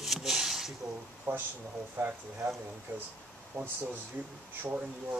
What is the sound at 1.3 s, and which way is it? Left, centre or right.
Speech, right.